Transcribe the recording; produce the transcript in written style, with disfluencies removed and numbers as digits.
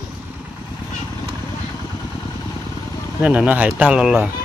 Nên là nó hãy ta lo là.